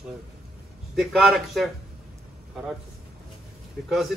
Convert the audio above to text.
Человека. The character, Характер. Because.